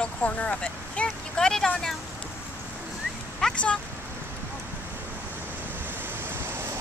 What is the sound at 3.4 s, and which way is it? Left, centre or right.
Speech, centre.